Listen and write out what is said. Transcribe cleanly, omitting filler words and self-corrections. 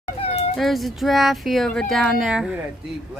There's a giraffe over down there. Look at that deep.